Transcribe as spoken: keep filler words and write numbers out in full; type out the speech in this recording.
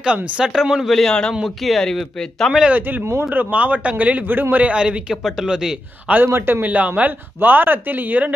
வணக்கம். சற்று முன் வெளியான முக்கிய அறிவிப்பு. தமிழகத்தில் மூன்று மாவட்டங்களில் விடுமுறை அறிவிக்கப்பட்டுள்ளது. அது மட்டும் இல்லாமல் வாரத்தில் இரண்டு.